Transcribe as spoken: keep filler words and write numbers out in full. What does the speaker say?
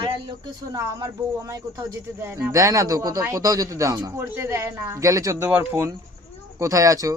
পাড়ার লোককে শোনাও, আমার বউ আমায় কোথাও যেতে দেয় না, দেয় না তো, কোথাও কোথাও যেতে দাও না, করতে দেয় না। গেলে চোদ্দ বার ফোন, কোথায় আছো।